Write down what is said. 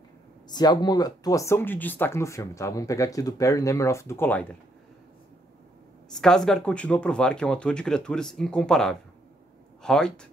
Se há alguma atuação de destaque no filme, tá? Vamos pegar aqui do Perry Nemiroff do Collider. Skarsgård continua a provar que é um ator de criaturas incomparável. Hoyt